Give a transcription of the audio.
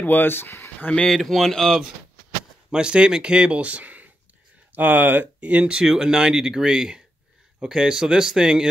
Was I made one of my statement cables into a 90 degree. Okay, so this thing